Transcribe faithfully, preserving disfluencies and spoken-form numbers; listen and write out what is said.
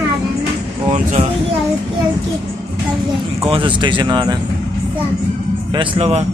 कौन सा कौन सा स्टेशन आ रहा है? फैसलाबाद।